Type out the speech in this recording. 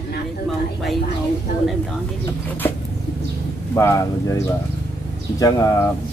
ម៉ោង3ម៉ោង4ឯម្ដងទៀត។ បាទលោកយាយបាទអញ្ចឹង។